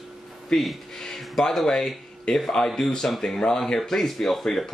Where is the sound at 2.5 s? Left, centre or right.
Centre.